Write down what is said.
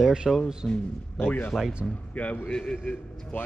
Air shows and like flights and Yeah, it fly.